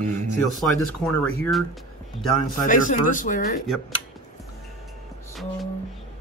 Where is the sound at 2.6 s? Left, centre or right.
Left.